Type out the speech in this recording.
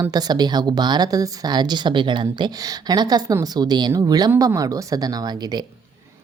ಸಭೆ ಹಾಗೂ ಭಾರತದ ರಾಜ್ಯಸಭೆಗಳಂತೆ ಹಣಕಾಸಿನ ಮಸೂದೆಯನ್ನು ವಿಳಂಬ ಮಾಡುವ ಸದನವಾಗಿದೆ.